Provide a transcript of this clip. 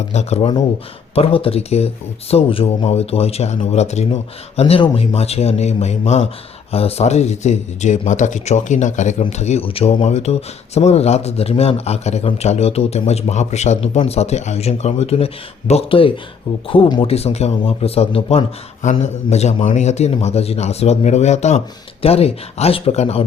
આરાધના કરવાનો પર્વ તરીકે ઉત્સવ ઉજવવામાં આવતો હોય છે. આ નવરાત્રિનો અનેરો મહિમા છે અને એ મહિમા સારી રીતે જે માતા કી ચોકીના કાર્યક્રમ થકી ઉજવવામાં આવ્યો હતો. સમગ્ર રાત દરમિયાન આ કાર્યક્રમ ચાલ્યો હતો, તેમજ મહાપ્રસાદનું પણ સાથે આયોજન કરવામાં આવ્યું હતું અને ભક્તોએ ખૂબ મોટી સંખ્યામાં મહાપ્રસાદનો પણ આનંદ મજા માણી હતી અને માતાજીના આશીર્વાદ મેળવ્યા હતા. ત્યારે આ જ પ્રકારના.